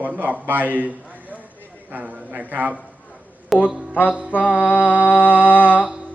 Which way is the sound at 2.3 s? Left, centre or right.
Right.